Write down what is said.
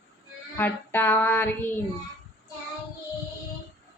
फट्टा मारीन।